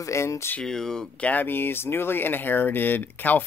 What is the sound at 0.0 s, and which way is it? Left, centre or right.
Speech, left.